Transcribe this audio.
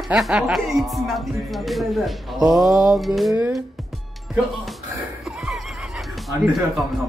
Okay, it's nothing like that. ආ මේ. Underwear come now.